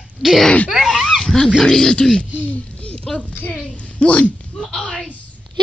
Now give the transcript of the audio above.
Yeah. I'm counting to 3. Okay. 1. My eyes.